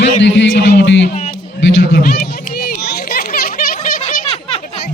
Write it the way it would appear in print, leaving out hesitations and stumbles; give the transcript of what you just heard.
দেখেই মোটামুটি বিচার করবেন।